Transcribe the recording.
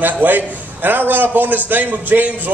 That way, and I run up on this name of James.